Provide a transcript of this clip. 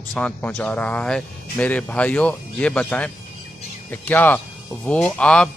नुकसान पहुंचा रहा है। मेरे भाइयों, ये बताएं कि क्या वो आप।